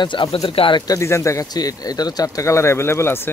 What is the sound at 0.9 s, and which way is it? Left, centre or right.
Speech, left.